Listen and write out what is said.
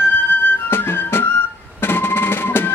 (no speech)